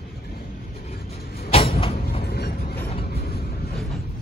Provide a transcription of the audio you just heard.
(no speech)